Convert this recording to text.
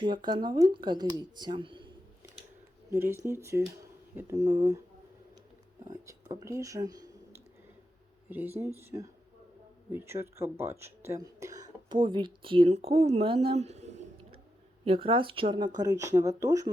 Яка новинка, дивіться. Ну, різницю, я думаю, ви давайте поближе. Різницю ви чітко бачите. По відтінку в мене якраз чорно-коричнева туш.